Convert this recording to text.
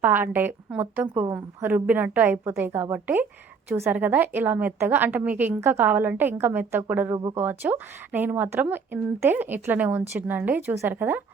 అంటే మొత్తం రుబ్బినట్టు అయిపోతాయి కాబట్టి చూసారు కదా, ఇలా మెత్తగా, అంటే మీకు ఇంకా కావాలంటే ఇంకా మెత్తగా కూడా రుబ్బుకోవచ్చు. నేను మాత్రం ఇంతే ఇట్లనే ఉంచిందండి. చూసారు కదా.